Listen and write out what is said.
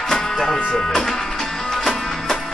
Down to.